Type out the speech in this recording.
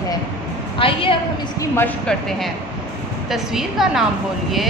है। आइए अब हम इसकी मश्क करते हैं। तस्वीर का नाम बोलिए।